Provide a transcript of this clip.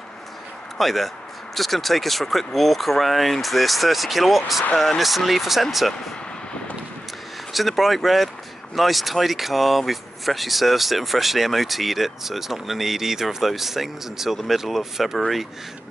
Hi there, just going to take us for a quick walk around this 30 kilowatt Nissan Leaf Acenta. It's in the bright red, nice tidy car. We've freshly serviced it and freshly MOT'd it, so it's not going to need either of those things until the middle of February